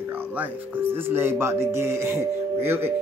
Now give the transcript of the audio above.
Figure out life, because this leg about to get real.